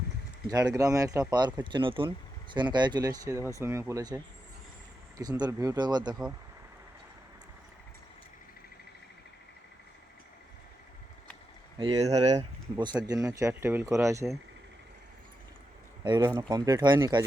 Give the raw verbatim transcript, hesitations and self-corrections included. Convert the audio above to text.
ঝাড়গ্রামে একটা পার্ক হচ্ছে নতুন, সেখানে কাজে চলে এসেছে। দেখো সুইমিং পুল আছে, কি সুন্দর ভিউটা একবার দেখো। এই এধারে বসার জন্য চেয়ার টেবিল করা আছে, এগুলো এখনো কমপ্লিট হয়নি কাজ।